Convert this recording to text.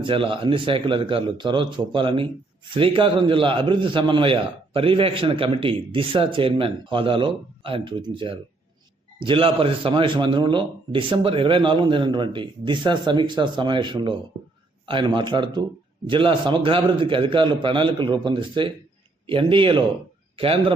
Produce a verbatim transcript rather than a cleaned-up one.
అన్ని శాఖల అధికారులు చొరవ చూపాలని శ్రీకాకుళం జిల్లా అభివృద్ధి సమన్వయ పర్యవేక్షణ కమిటీ దిశ చైర్మన్ హోదాలో ఆయన సూచించారు. జిల్లా పరిషత్ సమావేశ మందిరంలో డిసెంబర్ ఇరవై నాలుగున జరిగినటువంటి దిశ సమీక్షా సమావేశంలో ఆయన మాట్లాడుతూ, జిల్లా సమగ్రాభివృద్ధికి అధికారులు ప్రణాళికలు రూపొందిస్తే ఎన్డీఏలో కేంద్ర.